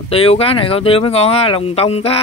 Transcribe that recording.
Tiêu cá này kho tiêu mới ngon á, lòng tông cá.